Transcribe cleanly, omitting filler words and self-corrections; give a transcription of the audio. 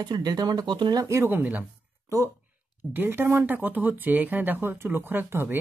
Actually ডেল্টার মানটা কত নিলাম, এরকম নিলাম। তো ডেল্টার মানটা কত হচ্ছে এখানে দেখো, একটু লক্ষ্য রাখতে হবে।